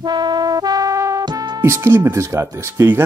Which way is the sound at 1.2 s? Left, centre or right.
Right.